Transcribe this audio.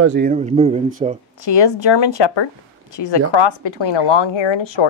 Fuzzy and it was moving, so. She is German Shepherd. She's a cross between a long hair and a short.